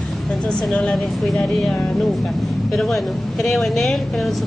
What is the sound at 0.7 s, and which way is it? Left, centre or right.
Speech, centre.